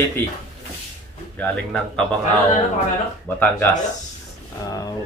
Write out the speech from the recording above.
City. Galing ng Tabangao, Batangas.